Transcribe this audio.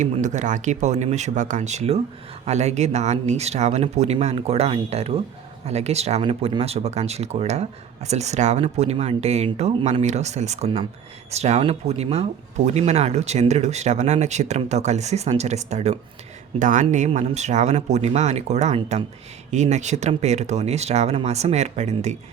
ముందుగా రాఖీ పౌర్ణిమ శుభాకాంక్షలు. అలాగే దాన్ని శ్రావణ పూర్ణిమ అని కూడా అంటారు. అలాగే శ్రావణ పూర్ణిమ శుభాకాంక్షలు కూడా. అసలు శ్రావణ పూర్ణిమ అంటే ఏంటో మనం ఈరోజు తెలుసుకుందాం. శ్రావణ పూర్ణిమ నాడు చంద్రుడు శ్రవణ నక్షత్రంతో కలిసి సంచరిస్తాడు. దాన్నే మనం శ్రావణ పూర్ణిమ అని కూడా అంటాం. ఈ నక్షత్రం పేరుతోనే శ్రావణ మాసం ఏర్పడింది.